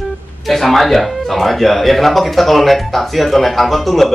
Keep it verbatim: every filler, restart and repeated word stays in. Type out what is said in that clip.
Eh, sama aja. Sama aja. Ya kenapa kita kalau naik taksi atau naik angkot tuh nggak